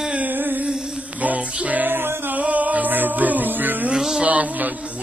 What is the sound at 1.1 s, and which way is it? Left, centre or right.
Music, right.